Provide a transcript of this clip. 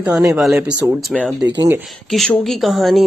आने वाले एपिसोड्स में आप देखेंगे कि शो की कहानी।